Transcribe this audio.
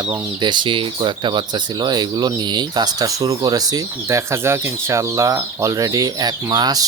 এবং দেশি কয়েকটা বাচ্চা ছিল, এগুলো নিয়েই কাজটা শুরু করেছি। দেখা যাক ইনশাআল্লাহ। অলরেডি এক মাস।